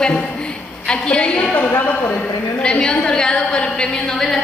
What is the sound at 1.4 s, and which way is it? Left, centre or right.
A woman's voice, centre.